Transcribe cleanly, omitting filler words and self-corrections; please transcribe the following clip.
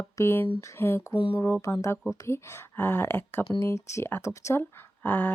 বিন, হ্যাঁ, কুমড়ো, বাঁধাকপি, আর 1 কাপ নিয়েছি আতপ চাল। আর।